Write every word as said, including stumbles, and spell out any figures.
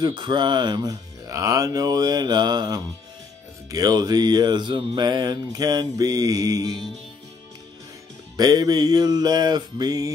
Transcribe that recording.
A crime. I know that I'm as guilty as a man can be. Baby, you left me.